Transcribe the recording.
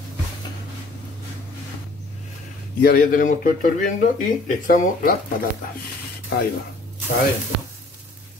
Y ahora ya tenemos todo esto hirviendo y le echamos las patatas. Ahí va, para adentro.